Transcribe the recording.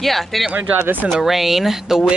Yeah, they didn't want to drive this in the rain. The